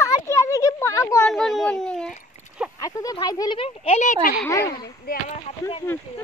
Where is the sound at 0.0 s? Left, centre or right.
Left.